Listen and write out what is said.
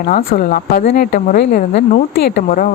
வேணாலும் சொல்லலாம். 18 முறையிலிருந்து 108 முறை.